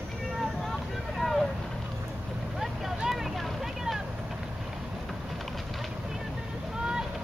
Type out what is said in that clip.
Let's go, there we go. Pick it up. I can see the finish line.